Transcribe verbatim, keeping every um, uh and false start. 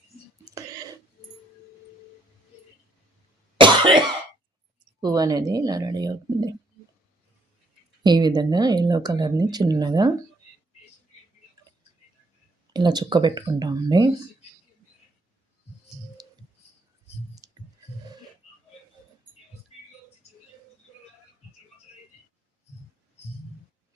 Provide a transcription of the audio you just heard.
పువ్వు అనేది ఇలా రెడీ అవుతుంది. ఈ విధంగా ఎల్లో కలర్ని చిన్నగా ఇలా చుక్క పెట్టుకుంటామండి.